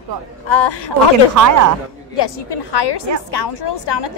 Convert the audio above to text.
I can hire. Yes, you can hire some scoundrels down at